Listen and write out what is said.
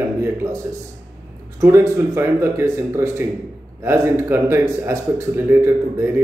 MBA classes. Students will find the case interesting as it contains aspects related to daily